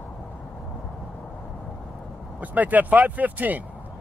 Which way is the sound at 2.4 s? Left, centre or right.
Right.